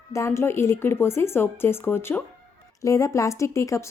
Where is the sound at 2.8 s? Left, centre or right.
Left.